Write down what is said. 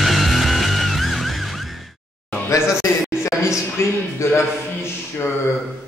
Ben ça, c'est un misprint de l'affiche.